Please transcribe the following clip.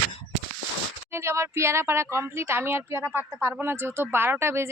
আমার পেয়ারা পাড়া কমপ্লিট। আমি আর পেয়ারা পারতে পারবো না, যেহেতু 12টা বেজে।